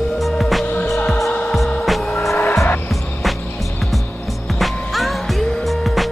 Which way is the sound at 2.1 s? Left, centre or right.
Left.